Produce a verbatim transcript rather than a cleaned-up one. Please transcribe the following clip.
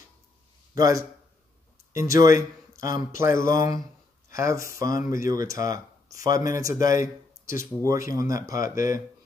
Guys, enjoy, um, play along, have fun with your guitar. Five minutes a day, just working on that part there.